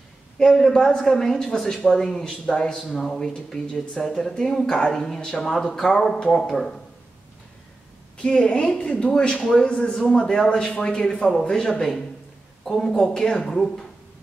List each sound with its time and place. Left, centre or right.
0.4 s speech: centre
2.7 s speech: centre
8.3 s speech: centre
8.7 s speech: left; by 13.8 s centre